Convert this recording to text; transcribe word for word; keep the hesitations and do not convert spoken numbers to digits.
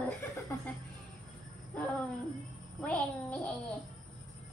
មាននេះអី។